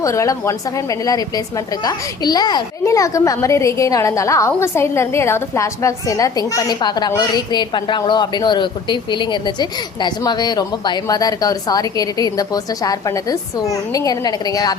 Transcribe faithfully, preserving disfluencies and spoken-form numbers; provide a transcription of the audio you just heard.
ஒருவேளை once again வெண்ணிலா replacement இருக்கா, இல்ல வெண்ணிலாவுக்கு மெமரி ரீகெயின் ஆனதால அவங்க சைட்ல இருந்து ஏதாவது ஃபிளாஷ்பேக் சீனை திங்க் பண்ணி பாக்குறாங்களோ, ரீக்ரியேட் பண்றாங்களோ அப்படின்னு ஒரு குட்டி ஃபீலிங் இருந்துச்சு. நிஜமாவே ரொம்ப பயமா தான் இருக்கு அவர் சாரி கேட்டுட்டு இந்த போஸ்ட்டை ஷேர் பண்ணது. ஸோ நீங்க என்ன நினைக்கிறீங்க?